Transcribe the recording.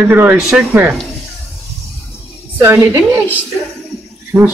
Nedir o, eşek mi? Söyledim ya işte. Şimdi.